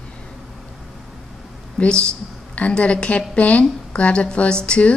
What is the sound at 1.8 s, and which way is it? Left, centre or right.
A woman's voice, centre.